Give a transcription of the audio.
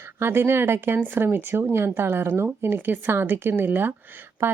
അതിനെ അടയ്ക്കാൻ ശ്രമിച്ചു. ഞാൻ തളർന്നു. എനിക്ക് സാധിക്കുന്നില്ല.